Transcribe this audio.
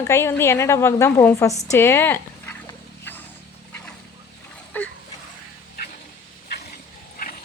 கை வந்து எண்ணெய் டப்பாவுக்கு தான் போகும் ஃபஸ்ட்டு.